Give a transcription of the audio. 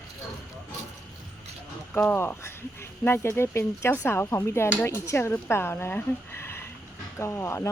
ก็ น่าจะได้เป็นเจ้าสาวของพี่แดนด้วยอีกเชือกหรือเปล่านะ ก็